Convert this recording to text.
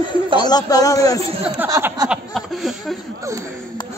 Allah belanı versin.